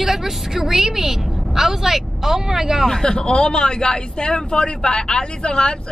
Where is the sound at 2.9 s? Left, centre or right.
Centre.